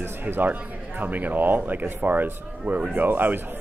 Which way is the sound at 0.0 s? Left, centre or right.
Right.